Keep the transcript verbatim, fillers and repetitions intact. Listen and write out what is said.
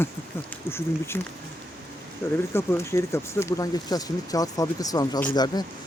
Üşüdüğüm için. Şöyle bir kapı, şehir kapısı. Buradan geçeceğiz şimdi. Kağıt fabrikası varmış az ileride.